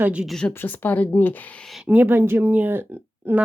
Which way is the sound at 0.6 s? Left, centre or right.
Left.